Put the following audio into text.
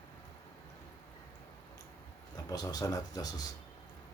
Tapos sausan natin sa sauce.